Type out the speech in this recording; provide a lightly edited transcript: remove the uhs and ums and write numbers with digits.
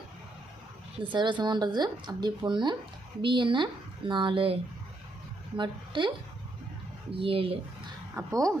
இந்த சர்வசமன்றது அப்படியே போடணும். பி என்ன? 4 மட்டு 7. அப்போது.